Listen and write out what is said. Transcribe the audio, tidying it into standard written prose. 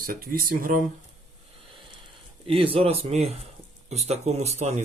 58 грам. І зараз ми ось в такому стані.